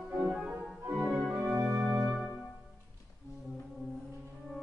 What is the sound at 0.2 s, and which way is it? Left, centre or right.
Music, centre.